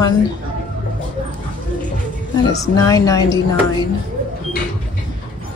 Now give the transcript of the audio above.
That is $9.99.